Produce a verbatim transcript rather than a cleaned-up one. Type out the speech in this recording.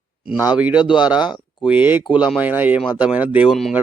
నా వీడియో ద్వారా ఏ కులమైనా ఏ మతమైనా దేవుని ముంగట.